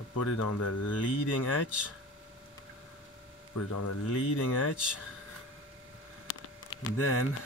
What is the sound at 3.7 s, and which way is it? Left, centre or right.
Speech, left.